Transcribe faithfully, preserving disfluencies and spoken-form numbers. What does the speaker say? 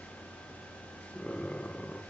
Uh,